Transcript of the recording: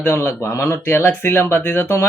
দেওয়ান লাগবো। আমারও টিয়া লাগছিলাম বাতিজা তোমার।